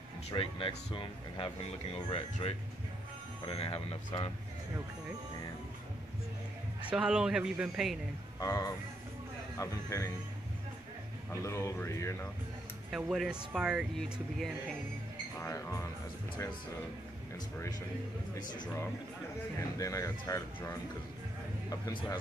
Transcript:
Drake next to him and have him looking over at Drake, but I didn't have enough time. Okay. And so how long have you been painting? I've been painting a little over a year now. And what inspired you to begin painting? As it pertains to inspiration, I used to draw, and then I got tired of drawing because a pencil has